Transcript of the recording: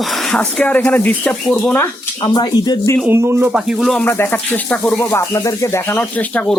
আজকে আর এখানে ডিস্টার্ব করব না, আমরা ঈদের দিন অন্য অন্য পাখিগুলো আমরা দেখার চেষ্টা করব বা আপনাদেরকে দেখানোর চেষ্টা করব।